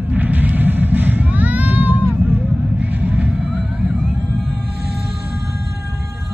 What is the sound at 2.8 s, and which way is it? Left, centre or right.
Fireworks, right.